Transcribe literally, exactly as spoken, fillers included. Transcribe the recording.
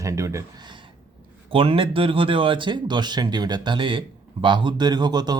Centimetre. কর্ণের দৈর্ঘ্য দেওয়া আছে দশ সেন্টিমিটার, তাহলে বাহুর দৈর্ঘ্য কত?